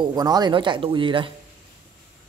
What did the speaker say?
Tụ của nó thì nó chạy tụ gì đây?